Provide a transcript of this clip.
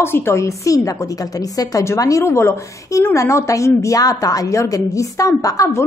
Proposito, il sindaco di Caltanissetta Giovanni Ruvolo, in una nota inviata agli organi di stampa, ha voluto